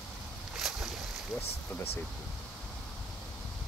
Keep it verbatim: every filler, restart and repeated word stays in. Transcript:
Azt a de szép volt.